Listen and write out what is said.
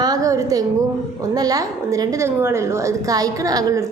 ആകെ ഒരു തെങ്ങും, ഒന്നല്ല ഒന്ന് രണ്ട് തെങ്ങുകളേ ഉള്ളൂ. അത് കായ്ക്കണ ആകെയുള്ളൊരു.